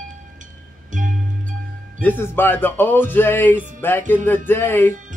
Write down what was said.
This is by the O'Jays back in the day.